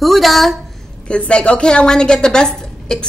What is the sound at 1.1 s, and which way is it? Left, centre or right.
A woman's voice, centre.